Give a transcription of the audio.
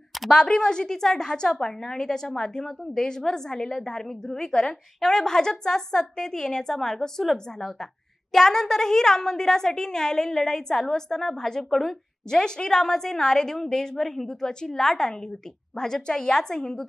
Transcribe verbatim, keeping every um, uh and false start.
बाबरी मस्जिदीचा ढाचा पाडणं आणि त्याच्या माध्यमातून देशभर झालेलं धार्मिक ध्रुवीकरण यामुळे भाजपचा सत्तेत येण्याचा मार्ग सुलभ झाला होता. त्यानंतरही राम मंदिरासाठी न्यायालयीन लढाई चालू असताना भाजपकडून जय श्रीरामाचे नारे देऊन देशभर हिंदुत्वाची लाट आणली होती. भाजपच्या याच हिंदुत्व